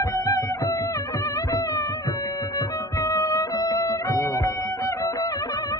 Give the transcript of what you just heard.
No.